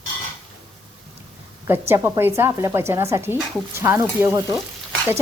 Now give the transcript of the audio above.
कच्च्या पपईचा आपल्या पचनासाठी खूप छान उपयोग होतो.